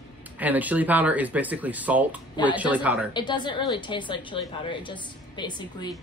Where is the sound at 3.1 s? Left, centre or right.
Centre.